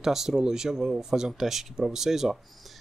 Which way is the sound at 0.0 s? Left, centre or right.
Centre.